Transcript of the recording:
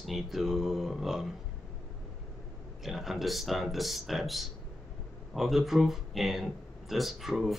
Need to kind of understand the steps of the proof, and this proof.